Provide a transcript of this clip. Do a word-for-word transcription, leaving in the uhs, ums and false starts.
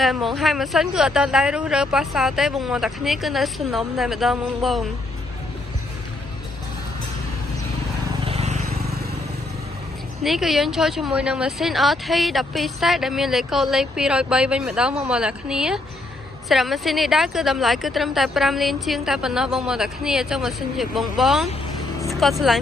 តែហ្មងហើយម៉ាស៊ីនគឺអត់ទាន់ដែររុះរើប៉ះសោទេបងប្អូនតាគ្នាគឺនៅសំណុំតែម្ដងបងបងនេះគឺយើងចូលជាមួយនឹងម៉ាស៊ីន R T ដប់ពីរសេតដែលមានលេខកូដលេខពីររយបីវិញម្ដងបងប្អូនតាគ្នាសម្រាប់ម៉ាស៊ីននេះដែរគឺតម្លៃគឺត្រឹមតែប្រាំលានជាងតែប៉ុណ្ណោះបងប្អូនតាគ្នា។អញ្ចឹងម៉ាស៊ីនជាបងបងស្គាល់ស្រឡាញ់។